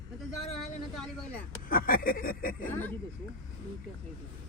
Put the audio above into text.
मग ते जा राहायला ना तर अलिबागला. त्यामध्ये बसू, मी त्या साईडला.